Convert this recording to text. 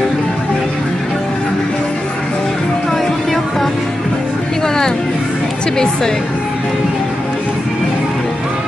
아, 이거 귀엽다. 이거는 집에 있어요.